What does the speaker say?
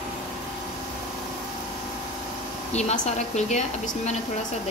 कीमा सारा खुल गया। अब इसमें मैंने थोड़ा सा।